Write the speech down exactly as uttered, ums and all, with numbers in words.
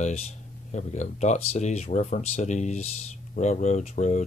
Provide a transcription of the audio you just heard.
Here we go. Dot cities, reference cities, railroads, roads.